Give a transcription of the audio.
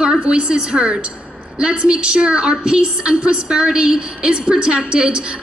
Our voices heard. Let's make sure our peace and prosperity is protected.